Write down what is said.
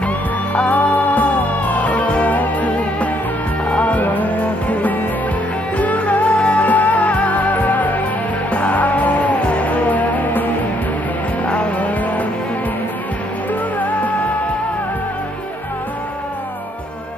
Aloyaku, aloyaku turang. Aloyaku, aloyaku turang.